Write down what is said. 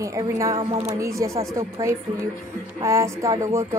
Every night I'm on my knees, yes, I still pray for you. I ask God to look